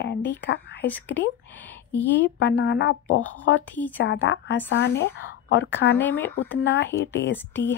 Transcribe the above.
Candy का ice cream. ये बनाना बहुत ही ज़्यादा आसान है और खाने में उतना ही टेस्टी।